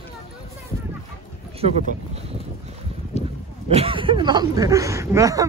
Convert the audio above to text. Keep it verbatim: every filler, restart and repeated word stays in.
一言。え、なんでなん。